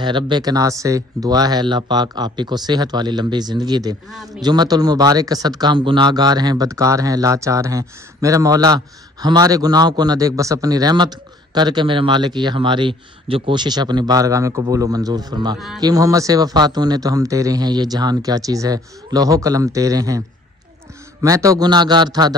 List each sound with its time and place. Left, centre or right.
0.0 s speech: centre